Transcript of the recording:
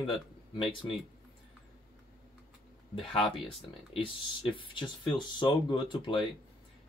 That makes me the happiest. I mean, it just feels so good to play.